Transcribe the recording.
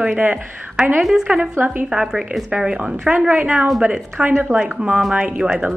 Enjoyed it. I know this kind of fluffy fabric is very on trend right now, but it's kind of like Marmite. You either